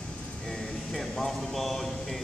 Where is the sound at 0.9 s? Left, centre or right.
Centre.